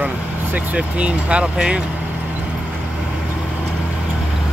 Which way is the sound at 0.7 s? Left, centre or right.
Right.